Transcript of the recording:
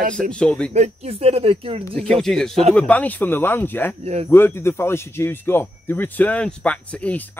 So instead they killed Jesus. They killed Jesus. So they were banished from the land, yeah? Yes. Where did the Falasha Jews go? They returned back to East.